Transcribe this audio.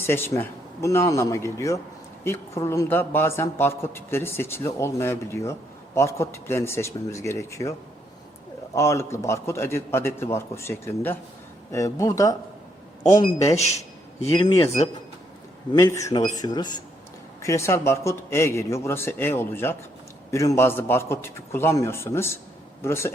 Seçme. Bu ne anlama geliyor? İlk kurulumda bazen barkod tipleri seçili olmayabiliyor. Barkod tiplerini seçmemiz gerekiyor. Ağırlıklı barkod, adetli barkod şeklinde. Burada 15, 20 yazıp menü tuşuna basıyoruz. Küresel barkod E geliyor. Burası E olacak. Ürün bazlı barkod tipi kullanmıyorsanız burası.